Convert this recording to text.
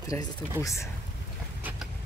Atrás do autobus.